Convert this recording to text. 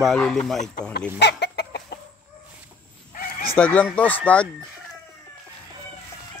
Bali lima ito, lima. Stag lang to, stag.